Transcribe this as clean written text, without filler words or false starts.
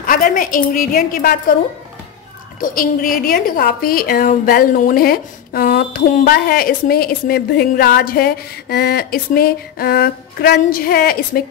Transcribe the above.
अगर मैं इंग्रेडिएंट की बात करूं तो इंग्रेडिएंट काफ़ी वेल नोन है। थुम्बा है इसमें, इसमें भृंगराज है, इसमें क्रंज है, इसमें।